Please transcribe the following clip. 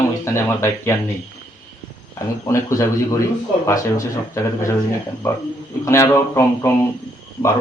ওই স্থানে আমার বাইকটি আর নেই। আমি অনেক খোঁজাখুঁজি করি, পাশে বসে সব জায়গাতে খোঁজাখুঁজি, বাট ওইখানে আরও টমটম 12।